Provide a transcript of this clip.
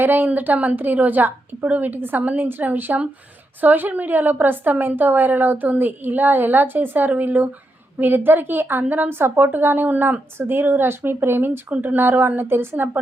Fire అయిందట మంత్రి రోజా. ఇప్పుడు వీటికి సంబంధించిన విషయం సోషల్ మీడియాలో ప్రస్తుతం ఎంతో వైరల్ అవుతుంది. ఇలా ఎలా చేశారు వీళ్ళు? వీరిద్దరికీ అందరం సపోర్టుగానే ఉన్నాం. సుధీర్, రష్మి ప్రేమించుకుంటున్నారు అని తెలిసినప్పటి.